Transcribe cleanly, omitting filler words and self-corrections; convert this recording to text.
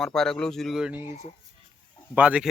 আমার পায়রাগুলোও চুরি করে নিয়ে গেছে। বাজে।